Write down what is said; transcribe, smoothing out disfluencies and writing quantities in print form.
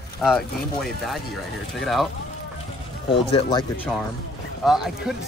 Game Boy baggie right here. Check it out. Holds it like a charm. I couldn't